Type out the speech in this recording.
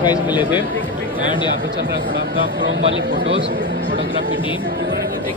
Price मिले थे। And यहाँ पे चल रहा है थोड़ा आपका क्रोम वाली photos, photography team.